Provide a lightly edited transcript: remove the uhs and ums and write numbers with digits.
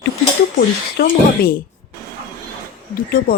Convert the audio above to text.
একটু কিন্তু পরিশ্রম হবে। দুটো।